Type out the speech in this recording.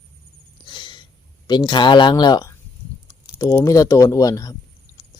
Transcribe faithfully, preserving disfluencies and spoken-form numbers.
เป็นขาหลังแล้ว ตัวมีแต่ตัวอ้วนครับ